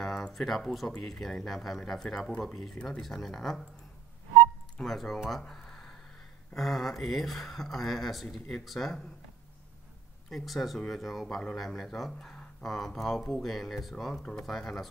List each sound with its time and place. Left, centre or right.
0.0 s speech: centre
4.7 s speech: centre
5.4 s a sound: centre
6.5 s speech: centre
10.3 s speech: centre